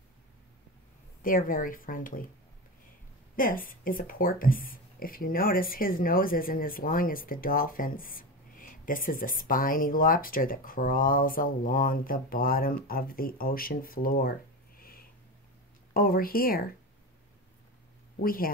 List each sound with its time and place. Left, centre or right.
1.2 s speech: left
3.3 s speech: left
14.8 s a sound: left
15.9 s speech: left
18.2 s speech: left